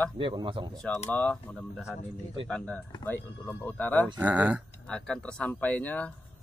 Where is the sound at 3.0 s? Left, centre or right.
Left.